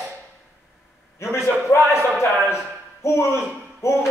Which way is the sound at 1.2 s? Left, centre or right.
Left.